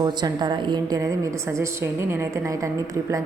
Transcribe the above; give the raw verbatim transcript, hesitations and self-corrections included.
అంటారా ఏంటి అనేది మీరు సజెస్ట్ చేయండి. నేనైతే నైట్ అన్ని ప్రీ ప్లాన్.